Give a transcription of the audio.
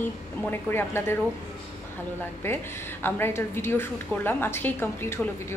মনে করি আপনাদেরও ভালো লাগবে। আমরা এটার ভিডিও শ্যুট করলাম, আজকেই কমপ্লিট হলো ভিডিও।